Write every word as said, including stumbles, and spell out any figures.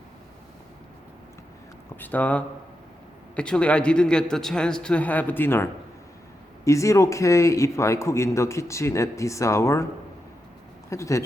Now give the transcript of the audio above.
갑시다. Actually, I didn't get the chance to have dinner. Is it okay if I cook in the kitchen at this hour? 해도 되죠.